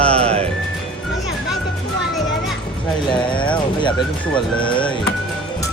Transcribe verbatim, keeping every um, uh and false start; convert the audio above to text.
เราอยากได้สักตัวเลยแล้วเนี่ย ใช่แล้วขยับได้ทุกส่วนเลย